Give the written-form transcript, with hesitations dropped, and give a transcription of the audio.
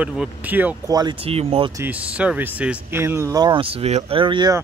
With Pure Quality Multi-Services in Lawrenceville area.